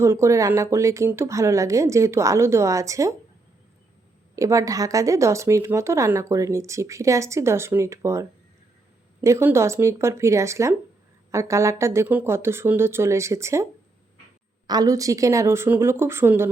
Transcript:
ঝোল করে রান্না করলে কিন্তু ভালো লাগে, যেহেতু আলু দেওয়া আছে। এবার ঢাকা দিয়ে 10 মিনিট মতো রান্না করে নিচ্ছি। ফিরে আসছি 10 মিনিট পর। দেখুন 10 মিনিট পর ফিরে আসলাম, আর কালারটা দেখুন কত সুন্দর চলে এসেছে। আলু, চিকেন আর রসুনগুলো খুব সুন্দর।